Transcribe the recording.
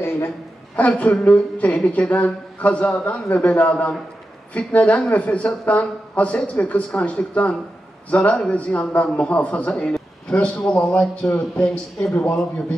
Eyle. Her türlü tehlikeden, kazadan ve beladan, fitneden ve fesattan, haset ve kıskançlıktan, zarar ve ziyandan muhafaza eyle. First of all, I'd like to thank every one of you.